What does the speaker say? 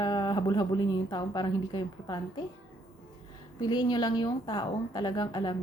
Habol-habulin niyo yung taong parang hindi kayo importante. Piliin niyo lang yung taong talagang alam.